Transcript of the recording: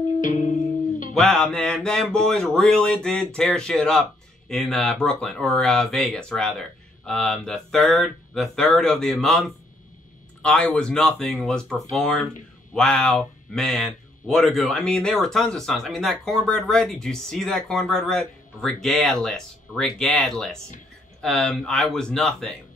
Wow, man, them boys really did tear shit up in Brooklyn, or Vegas, rather. The third of the month, I Was Nothing was performed. Wow, man, what a go. I mean, there were tons of songs. I mean, that Cornbread Red, did you see that Cornbread Red? Regardless. I Was Nothing.